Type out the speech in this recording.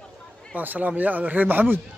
Waan salaamayaa reer Maxamuud.